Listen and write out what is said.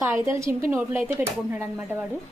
కాగితాలు చింపి నోట్లో అయితే పెట్టుకుంటున్నాడు అనమాట వాడు.